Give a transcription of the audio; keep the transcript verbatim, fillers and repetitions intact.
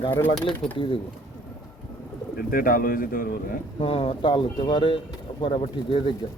গাড়ে লাগলে ক্ষতি হয়ে যাবো। এর থেকে ডাল হয়ে যেতে পারবো, হ্যাঁ। হ্যাঁ, টাল হতে পারে, পরে আবার ঠিক হয়ে যাবে।